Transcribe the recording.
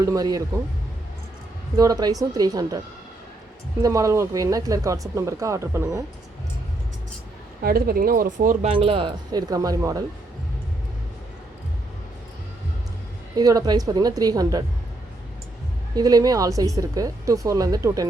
மாதிரியே இருக்கும். இதோட ப்ரைஸும் 300. இந்த மாடல் உங்களுக்கு வேணுன்னா கீழே இருக்க வாட்ஸ்அப் நம்பருக்கு ஆர்டர் பண்ணுங்கள். அடுத்து பார்த்திங்கன்னா ஒரு 4 பேங்கில் இருக்கிற மாதிரி மாடல். இதோட ப்ரைஸ் பார்த்திங்கன்னா 300. இதுலேயுமே ஆல் சைஸ் இருக்குது. 24லேருந்து 210.